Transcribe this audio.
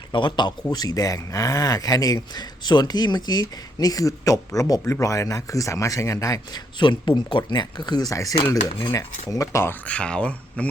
เราก็ต่อคู่สีแดงแค่นี้เอง ส่วนที่เมื่อกี้นี่คือจบระบบเรียบร้อยแล้วนะ คือสามารถใช้งานได้ ส่วนปุ่มกดเนี่ยก็คือสายเส้นเหลืองเนี่ยผมก็ต่อขาวน้ำ